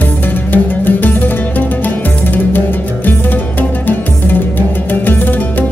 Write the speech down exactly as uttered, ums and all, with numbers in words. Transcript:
(no speech)